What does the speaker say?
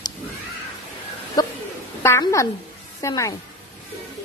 Cúp 8 hình xe này.